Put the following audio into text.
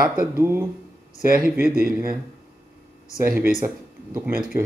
Data do CRV dele, né? CRV, esse documento que eu